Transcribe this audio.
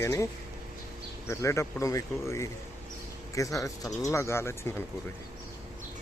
కానీ వెళ్ళేటప్పుడు మీకు ఒకేసారి చల్ల గాలి వచ్చింది అనుకోరు.